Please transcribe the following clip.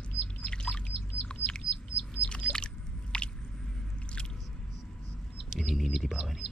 Ini di bawah nih.